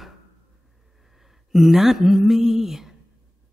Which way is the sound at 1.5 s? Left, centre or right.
Centre.